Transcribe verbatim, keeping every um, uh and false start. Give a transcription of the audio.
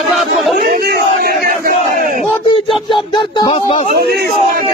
मोदी जब जब डरता बस बस।